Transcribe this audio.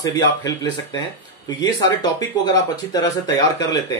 से भी आप हेल्प ले सकते हैं। तो ये सारे टॉपिक को अगर आप अच्छी तरह से तैयार कर लेते हैं।